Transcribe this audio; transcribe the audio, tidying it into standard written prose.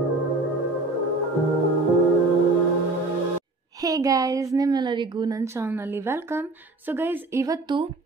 Hey guys, ನಿಮ್ಮೆಲ್ಲರಿಗೂ ನನ್ನ ಚಾನಲ್ನಲ್ಲಿ welcome. So guys, ಇವತ್ತು